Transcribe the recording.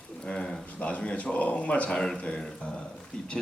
예, 그래서 나중에 정말 잘 될. 그 입체.